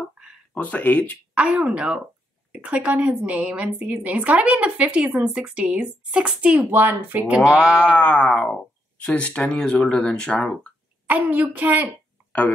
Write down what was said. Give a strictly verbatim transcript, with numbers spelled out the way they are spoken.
What's the age? I don't know. Click on his name and see his name. He's gotta be in the fifties and sixties. sixty-one freaking Wow. So he's ten years older than Shah Rukh. And you can't. Okay.